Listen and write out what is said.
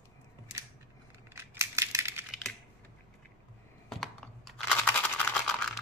(no speech)